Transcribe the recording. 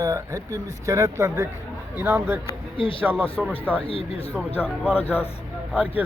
Hepimiz kenetlendik, inandık. İnşallah sonuçta iyi bir sonuca varacağız. Herkes.